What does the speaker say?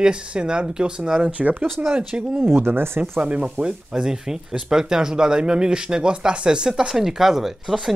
Esse cenário do que o cenário antigo. É porque o cenário antigo não muda, né? Sempre foi a mesma coisa. Mas enfim, eu espero que tenha ajudado aí, meu amigo. Esse negócio tá sério. Você tá saindo de casa, velho? Você tá saindo